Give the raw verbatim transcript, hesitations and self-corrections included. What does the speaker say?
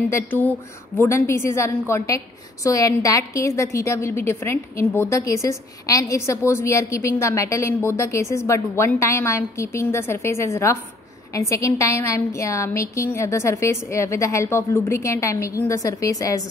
The two wooden pieces are in contact, so in that case the theta will be different in both the cases. And if suppose we are keeping the metal in both the cases, but one time I am keeping the surface as rough and second time I am uh, making the surface uh, with the help of lubricant, I am making the surface as